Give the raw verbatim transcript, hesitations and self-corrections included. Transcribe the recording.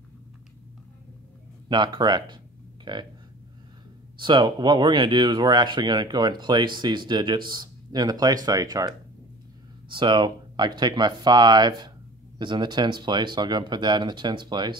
Not correct, okay? So what we're gonna do is we're actually gonna go and place these digits in the place value chart. So I can take my five is in the tens place. So I'll go and put that in the tens place.